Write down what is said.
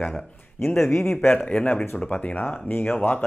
இந்த விவிபேட் என்ன அப்படின்னு சொல்லிட்டு பார்த்தீங்கன்னா, நீங்கள் வாக்கு